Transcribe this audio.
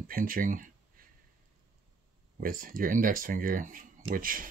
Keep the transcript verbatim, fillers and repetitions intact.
Pinching with your index finger, which